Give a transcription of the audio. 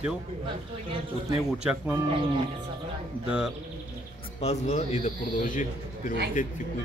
От него очаквам да спазва и да продължи приоритетите, които